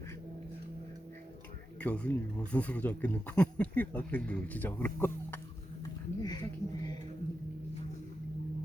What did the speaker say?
교수님 무슨 수로 잡겠는고 학생들 어찌 잡으라고. 이건 못 잡힌다.